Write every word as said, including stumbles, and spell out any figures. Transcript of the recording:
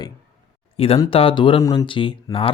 ఇదంతా దూరం నుంచి.